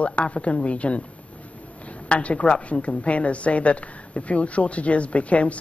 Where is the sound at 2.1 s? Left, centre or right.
Left.